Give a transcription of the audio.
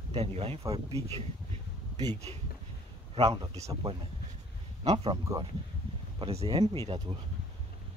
Then you are in for a big, big round of disappointment. Not from God, but it's the enemy that will.